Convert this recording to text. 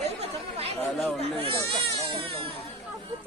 அதெல்லாம் ஒண்ணும் கிடையாது.